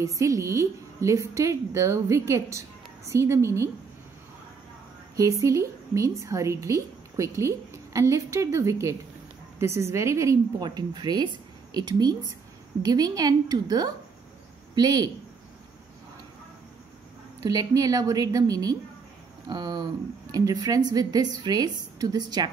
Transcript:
Hastily lifted the wicket. See the meaning? Hastily means hurriedly, quickly, and lifted the wicket. This is very, very important phrase. It means giving end to the play. So let me elaborate the meaning in reference with this phrase to this chapter.